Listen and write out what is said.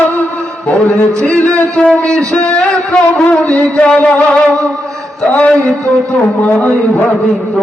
বলেছিলে তুমি সে প্রভুর কালাম, তাই তো তোমায় ভাবি।